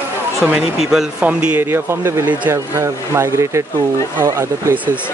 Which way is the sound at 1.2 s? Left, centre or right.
Centre.